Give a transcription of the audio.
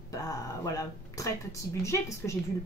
Bah, voilà, très petit budget parce que j'ai dû le